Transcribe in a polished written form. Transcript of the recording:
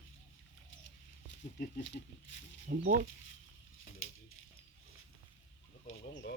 มันบ่ บ่ต้องลงดอ